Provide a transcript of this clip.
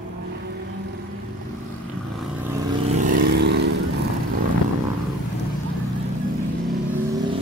(no speech)